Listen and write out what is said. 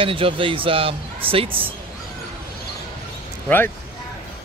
Advantage of these seats, right?